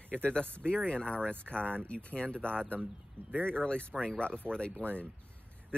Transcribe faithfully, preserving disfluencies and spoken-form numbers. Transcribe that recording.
If they're the Siberian iris kind, you can divide them very early spring, right before they bloom.